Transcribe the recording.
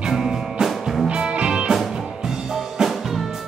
(no speech)